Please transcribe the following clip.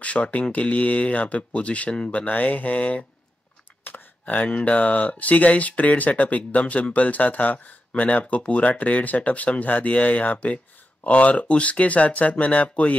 Shorting के लिए यहाँ पे पोजीशन बनाए हैं। And see guys, trade setup एकदम सिंपल सा था, मैंने आपको पूरा ट्रेड सेटअप समझा दिया है यहाँ पे। और उसके साथ साथ मैंने आपको ये